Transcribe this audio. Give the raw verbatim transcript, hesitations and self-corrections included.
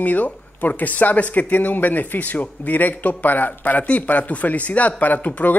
Porque sabes que tiene un beneficio directo para, para ti, para tu felicidad, para tu progreso.